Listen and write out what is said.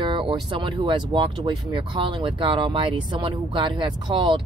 Or someone who has walked away from your calling with God Almighty, someone who God has called.